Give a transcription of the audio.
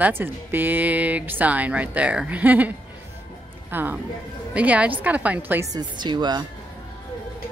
That's his big sign right there. But yeah, I just got to find places to